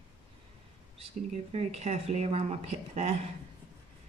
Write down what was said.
Just going to go very carefully around my pip there.